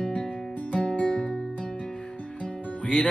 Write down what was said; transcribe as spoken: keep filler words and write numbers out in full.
Way